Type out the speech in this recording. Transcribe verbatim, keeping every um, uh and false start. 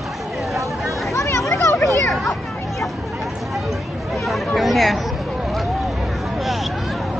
Mommy, I want to go over here. Come here.